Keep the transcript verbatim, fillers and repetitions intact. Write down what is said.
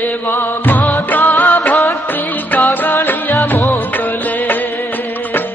એવા માતા ભક્તિ કાગળિયા મોકલે.